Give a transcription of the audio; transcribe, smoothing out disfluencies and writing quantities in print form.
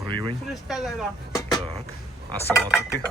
Гривень. 300 лева. Так. А салатики?